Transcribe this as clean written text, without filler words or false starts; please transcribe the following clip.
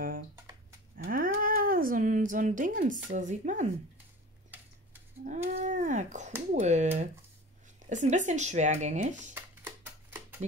Ah, so ein Dingens, so sieht man. Ah, cool. Ist ein bisschen schwergängig.